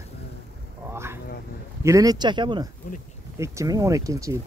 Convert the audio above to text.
Yili nechi aka buni? 12. 2012-yil.